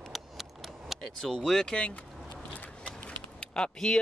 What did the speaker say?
It's all working. Up here.